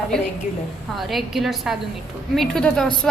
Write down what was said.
Regular. હા, regular સાદું મીઠું. મીઠું તો.